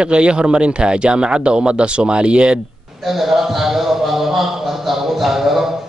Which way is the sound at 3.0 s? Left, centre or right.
Centre.